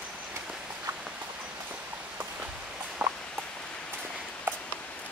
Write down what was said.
(no speech)